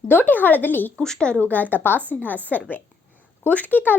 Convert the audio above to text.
ದೋಟಿಹಾಳದಲ್ಲಿ ಕುಷ್ಠರೋಗ ತಪಾಸಣಾ ಸರ್ವೆ. ಕುಷ್ಟಗಿ.